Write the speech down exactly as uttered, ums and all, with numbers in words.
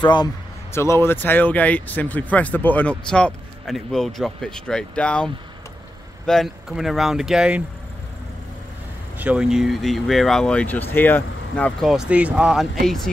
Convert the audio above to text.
From to lower the tailgate, simply press the button up top and it will drop it straight down. Then coming around again, showing you the rear alloy just here. Now of course these are an eighty.